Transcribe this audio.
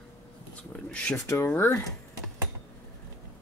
Let's go ahead and shift over.